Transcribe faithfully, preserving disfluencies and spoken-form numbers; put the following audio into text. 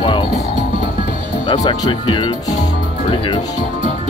Wild. That's actually huge. Pretty huge.